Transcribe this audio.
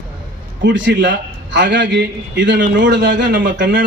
ಕೂಡಿಸಿಲ್ಲ. ಹಾಗಾಗಿ ಇದನ್ನು ನೋಡಿದಾಗ ನಮ್ಮ ಕನ್ನಡ.